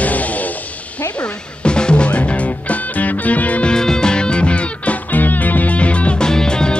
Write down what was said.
Paper. Boy.